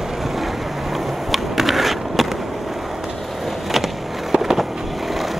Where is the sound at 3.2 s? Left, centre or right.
Centre.